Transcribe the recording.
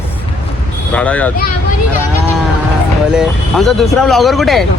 राडा याद. राणा बोले. आमचा दुसरा ब्लॉगर कुठे आहे?